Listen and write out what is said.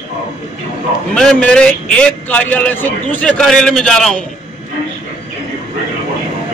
मैं मेरे एक कार्यालय से दूसरे कार्यालय में जा रहा हूं।